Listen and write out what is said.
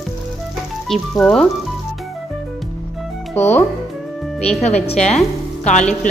இப்போது வேக வச்ச காலிஃப்ளவர்.